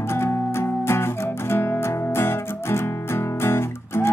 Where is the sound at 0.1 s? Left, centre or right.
Left.